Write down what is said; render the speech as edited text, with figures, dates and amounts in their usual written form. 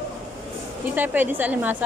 Hindi tayo pwede sa alimasag.